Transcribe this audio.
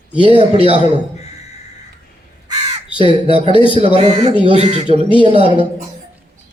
ஏன் அப்படி ஆகணும்? சரி, நான் கடைசியில் வர்றதுக்குள்ள நீ யோசிச்சு சொல்லு, நீ என்ன ஆகணும்?